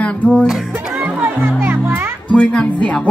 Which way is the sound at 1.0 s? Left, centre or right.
Centre.